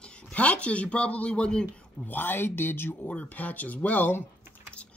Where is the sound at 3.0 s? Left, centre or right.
Left.